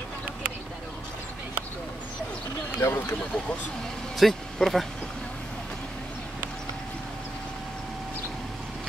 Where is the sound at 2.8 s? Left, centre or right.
Left.